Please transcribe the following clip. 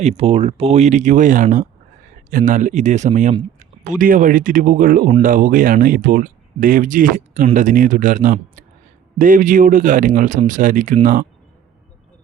ഇപ്പോൾ പോയിരിക്കുകയാണ്. എന്നാൽ ഇതേ സമയം പുതിയ വഴിത്തിരിവുകൾ ഉണ്ടാവുകയാണ് ഇപ്പോൾ. ദേവ്ജി കണ്ടതിനെ തുടർന്ന് ദേവ്ജിയോട് കാര്യങ്ങൾ സംസാരിക്കുന്ന.